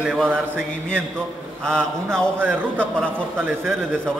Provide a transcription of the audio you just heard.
Le va a dar seguimiento a una hoja de ruta para fortalecer el desarrollo.